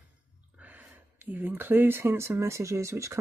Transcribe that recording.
Leaving clues, hints and messages which come